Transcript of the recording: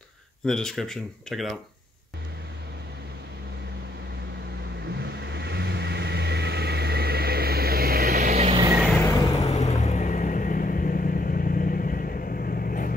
In the description. Check it out.